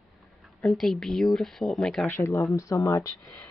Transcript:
Aren't they beautiful? Oh my gosh, I love them so much.